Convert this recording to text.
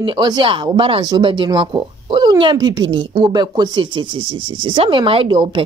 Ɔsɛ a wo balance wobɛgye no akɔ. Wonyɛ NPP ni, wobɛkɔ sesesesese sɛ mema yɛ deɛ wopɛ.